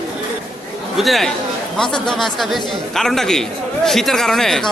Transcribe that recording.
বুঝে নাই? মাছের দাম আজকে বেশি। কারণটা কি? শীতের কারণে?